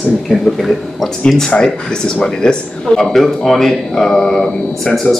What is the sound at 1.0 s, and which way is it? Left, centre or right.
Speech, centre.